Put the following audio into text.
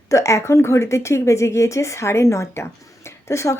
তো এখন ঘড়িতে ঠিক বেজে গিয়েছে 9:30। তো সকাল।